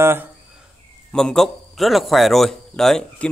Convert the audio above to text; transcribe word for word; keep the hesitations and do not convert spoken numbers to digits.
Mầm gốc rất là khỏe rồi. Đấy, kim.